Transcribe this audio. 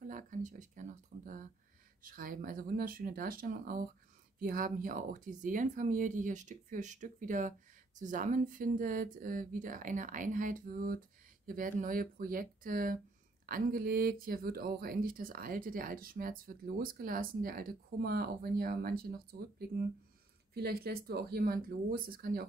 Verlag, kann ich euch gerne noch drunter schreiben. Also wunderschöne Darstellung auch. Wir haben hier auch die Seelenfamilie, die hier Stück für Stück wieder zusammenfindet, wieder eine Einheit wird. Hier werden neue Projekte angelegt. Hier wird auch endlich das Alte, der alte Schmerz wird losgelassen, der alte Kummer, auch wenn hier manche noch zurückblicken. Vielleicht lässt du auch jemand los. Das kann ja auch